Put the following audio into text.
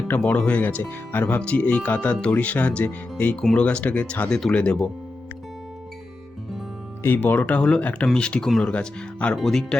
অনেকটা বড় হয়ে গেছে, আর ভাবছি এই কাতার দড়ির সাহায্যে এই কুমড়ো গাছটাকে ছাদে তুলে দেব। এই বড়টা হলো একটা মিষ্টি কুমড়োর গাছ, আর ওদিকটায়।